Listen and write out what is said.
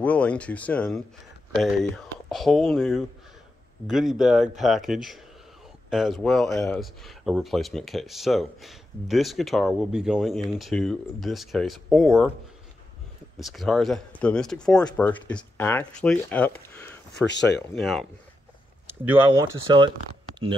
Willing to send a whole new goodie bag package as well as a replacement case. So this guitar will be going into this case, or this guitar is the Mystic Forestburst is actually up for sale. Now, do I want to sell it? No.